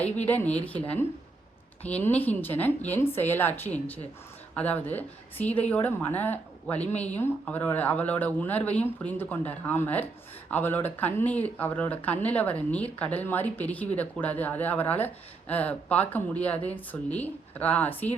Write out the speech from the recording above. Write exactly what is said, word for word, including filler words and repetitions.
கைவிட நேர்கிலன் எண்ணுகின்றனன் என் செயலாட்சி என்று. அதாவது சீதையோட மன வலிமையும் அவரோட அவளோட உணர்வையும் புரிந்து கொண்ட ராமர் அவளோட கண்ணீர் அவரோட கண்ணில் வர நீர் கடல் மாதிரி பெருகிவிடக்கூடாது, அதை அவரால் பார்க்க முடியாதுன்னு சொல்லி ரா சீதை.